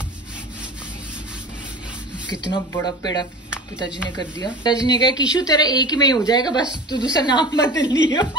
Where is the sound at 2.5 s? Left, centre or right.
Centre.